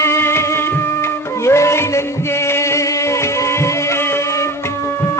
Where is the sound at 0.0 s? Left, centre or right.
Left.